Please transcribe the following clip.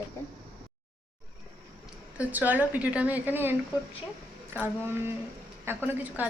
তো চলো ভিডিওটা আমি এখানে এন্ড করছি, কারণ এখনও কিছু কাজ।